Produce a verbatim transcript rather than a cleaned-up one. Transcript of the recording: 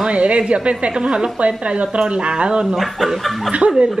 Eres, yo pensé que mejor los pueden traer de otro lado, no sé. Del